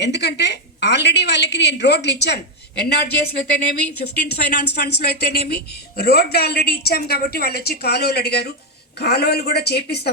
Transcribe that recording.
ఎందుకంటే ఆల్రెడీ వాళ్ళకి నేను రోడ్లు ఇచ్చాను. ఎన్ఆర్జీఎస్లో అయితేనేమి, 15th finance ఫండ్స్లో అయితేనేమి రోడ్లు ఆల్రెడీ ఇచ్చాం కాబట్టి వాళ్ళు వచ్చి కాలువలు అడిగారు. కాలువలు కూడా చేపిస్తాం.